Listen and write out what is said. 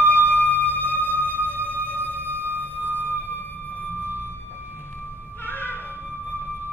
(no speech)